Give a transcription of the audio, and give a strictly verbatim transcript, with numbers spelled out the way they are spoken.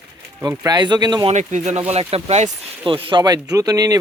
এবং প্রাইসও কিন্তু অনেক রিজনেবল একটা প্রাইস, তো সবাই দ্রুত নিয়ে।